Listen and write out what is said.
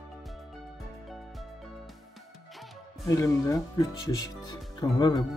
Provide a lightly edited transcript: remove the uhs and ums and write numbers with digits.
Elimde 3 çeşit karton var ve bu